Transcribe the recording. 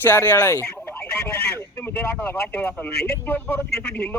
चार वेळा आहे. तुम्ही जर आठवडा क्लास असाल ना, एक दिवस भरोश्यासाठी हिंडो.